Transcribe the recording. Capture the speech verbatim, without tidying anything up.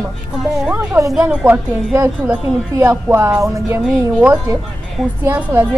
Una ushauri gani kwa wake zetu, lakini pia kwa wanajamii wote kuhusiana swala?